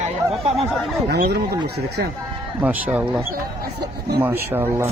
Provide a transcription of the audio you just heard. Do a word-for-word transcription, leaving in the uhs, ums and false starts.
Bapak masuk dulu. নামাজের মতন বসছে, দেখছেন? মাশাআল্লাহ, মাশাআল্লাহ।